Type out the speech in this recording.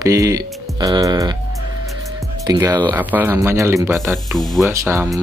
Tapi tinggal apa namanya Limbata 2 sama